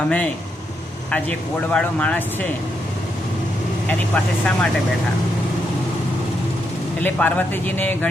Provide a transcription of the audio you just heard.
તમે આ જે કોડવાળો માણસ છે એની પાસે શા માટે બેઠા? એટલે પાર્વતીજીને ઘણી